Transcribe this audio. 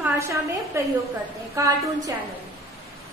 भाषा में प्रयोग करते हैं, कार्टून चैनल।